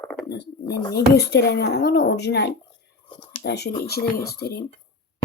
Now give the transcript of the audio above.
Ne gösteremiyorum ama orijinal. Hatta şöyle içi de göstereyim.